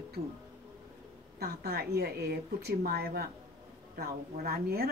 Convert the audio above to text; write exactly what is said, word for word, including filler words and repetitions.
Pū. Tātā ia e Puti Maeva rāua ko Raniera.